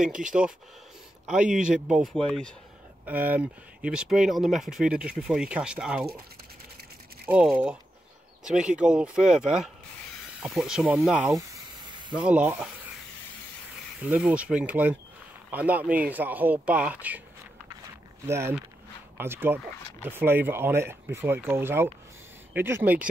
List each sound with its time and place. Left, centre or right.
1.2 s speech: centre
7.2 s speech: centre
11.3 s hiss: centre
12.2 s speech: centre
14.0 s speech: centre
18.2 s speech: centre